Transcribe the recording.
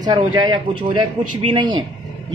हो जाए या कुछ हो जाए, कुछ भी नहीं है।